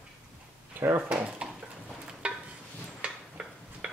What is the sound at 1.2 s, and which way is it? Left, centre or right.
Speech, right.